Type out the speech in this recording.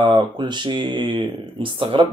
كل شيء مستغرب.